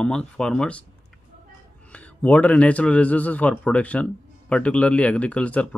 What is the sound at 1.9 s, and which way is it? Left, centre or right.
Speech, centre.